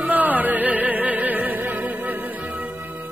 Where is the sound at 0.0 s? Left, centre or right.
Right.